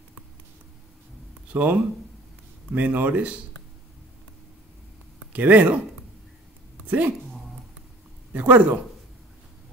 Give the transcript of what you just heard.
Son menores que B, ¿no? ¿Sí? ¿De acuerdo?